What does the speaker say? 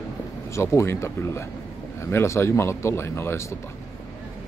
Sopuhinta kyllä. Meillä saa Jumala tolla hinnalla edes tota.